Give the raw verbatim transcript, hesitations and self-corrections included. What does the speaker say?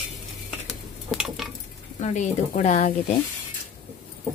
ನೋಡಿ, ಇದು ಕೂಡ ಆಗಿದೆ.